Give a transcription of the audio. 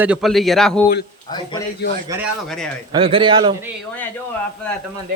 જો પલળી ગયા રાહુલ, પલળી ગયો. ઘરે હાલો, ઘરે આવે. હવે ઘરે હાલો. જો આપણા તમને.